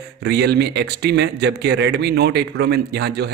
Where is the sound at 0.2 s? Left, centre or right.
Right.